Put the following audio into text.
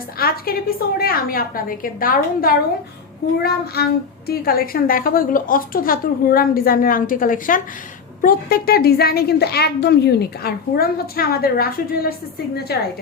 আজকের এপিসোডে আমি আপনাদেরকে দারুণ দারুণ হুররাম আংটি কালেকশন দেখাবো। এগুলো অষ্টধাতুর হুররাম ডিজাইনের আংটি কালেকশন। প্রত্যেকটা ডিজাইনে কিন্তু একদম ইউনিক। আর হুররাম হচ্ছে আমাদের রাসু জুয়েলার্সের সিগনেচার আইটেম।